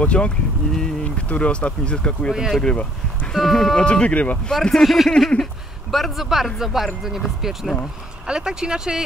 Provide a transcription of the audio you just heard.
Pociąg i który ostatni zeskakuje, ten przegrywa. To Znaczy wygrywa. Bardzo, bardzo, bardzo, bardzo niebezpieczne. No. Ale tak czy inaczej.